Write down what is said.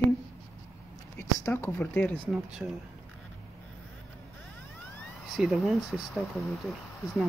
It's stuck over there. It's not. You see the lens is stuck over there. It's not.